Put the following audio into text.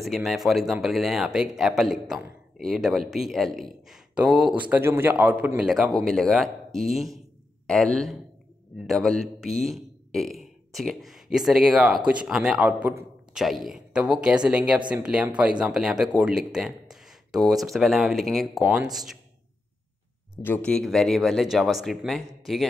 जैसे कि मैं फॉर एग्जांपल के लिए यहाँ पे एक एप्पल लिखता हूँ, APPLE, तो उसका जो मुझे आउटपुट मिलेगा वो मिलेगा ELPPA, ठीक है। इस तरीके का कुछ हमें आउटपुट चाहिए, तो वो कैसे लेंगे? अब सिंपली हम फॉर एग्जांपल यहाँ पे कोड लिखते हैं। तो सबसे पहले हम अभी लिखेंगे कॉन्स्ट, जो कि एक वेरिएबल है जावास्क्रिप्ट में, ठीक है।